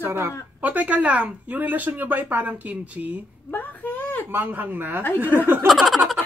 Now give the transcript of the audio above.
Sarap. O teka lang, yung relasyon nyo ba ay parang kimchi? Bakit? Manghang na? Ay, grabe.